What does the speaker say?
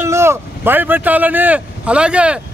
భయపెట్టాలని, అలాగే.